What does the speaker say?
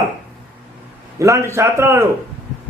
ఇలాంటి క్షేత్రాలు.